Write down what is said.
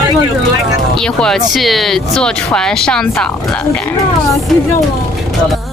一会儿去坐船上岛了，该。